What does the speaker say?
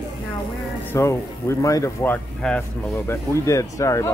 Now where? So we might have walked past them a little bit. We did, sorry about